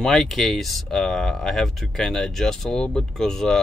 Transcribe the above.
In my case, I have to kind of adjust a little bit because